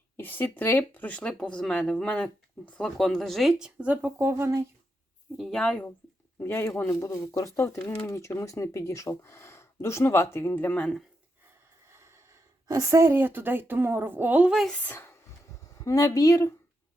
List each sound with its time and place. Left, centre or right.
0.2 s speech: left
3.0 s speech: centre
3.6 s speech: centre
4.2 s speech: right
5.4 s speech: centre
6.4 s speech: left
11.9 s speech: right
14.8 s speech: left
15.8 s speech: left